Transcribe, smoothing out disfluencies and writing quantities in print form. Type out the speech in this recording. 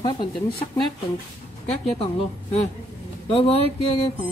Pháp mình chỉnh sắc nét từng các dây tầng luôn ha. Đối với cái phần.